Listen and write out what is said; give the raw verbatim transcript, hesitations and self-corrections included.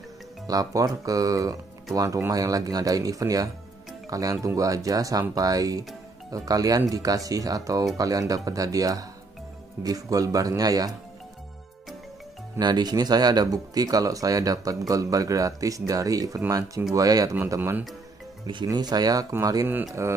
Lapor ke tuan rumah yang lagi ngadain event ya. Kalian tunggu aja sampai eh, kalian dikasih atau kalian dapat hadiah gift gold barnya ya. Nah, di sini saya ada bukti kalau saya dapat gold bar gratis dari event mancing buaya ya teman-teman. Di sini saya kemarin eh,